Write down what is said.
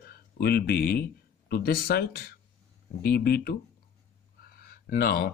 will be to this side, dB2. Now